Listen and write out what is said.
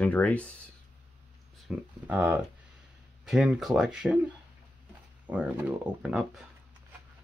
Cinderace pin collection, where we will open up.